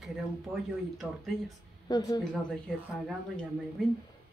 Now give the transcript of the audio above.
Quería un pollo y tortillas. Y lo dejé pagado y ya me vine.